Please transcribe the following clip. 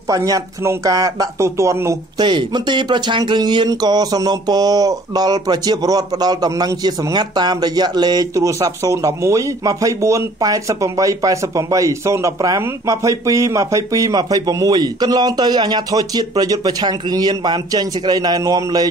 បញ្ញត្តិក្នុងការដាក់ទោសទណ្ឌនោះទេ។ មន្ទីរប្រឆាំងគ្រឿងញៀនក៏សំណូមពរដល់ប្រជាពលរដ្ឋផ្ដល់ដំណឹងជាសម្ងាត់តាមរយៈលេខទូរស័ព្ទ011 24 88 88 015 22 22 26។ កន្លងទៅអាជ្ញាធរជាតិប្រយុទ្ធប្រឆាំងគ្រឿងញៀនបានចេញសេចក្តីណែនាំលេខ